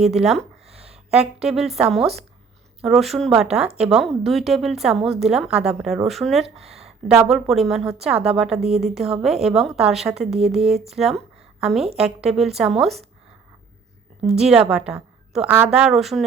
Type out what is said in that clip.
দিলাম 1 টেবিল চামচ রসুন বাটা এবং 2 টেবিল চামচ দিলাম আদা বাটা। রসুনের ডাবল পরিমাণ হচ্ছে আদা বাটা দিয়ে দিতে হবে এবং তার সাথে দিয়ে দিয়েছিলাম আমি 1 টেবিল চামচ জিরা বাটা। তো আদা রসুন।